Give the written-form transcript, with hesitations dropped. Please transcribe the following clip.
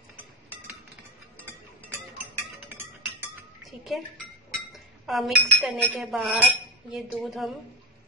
ठीक है, और मिक्स करने के बाद ये दूध हम